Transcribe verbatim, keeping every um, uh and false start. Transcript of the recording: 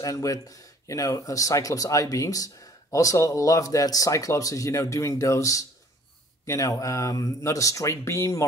And with, you know, uh, Cyclops eye beams. Also love that Cyclops is, you know, doing those, you know, um, not a straight beam,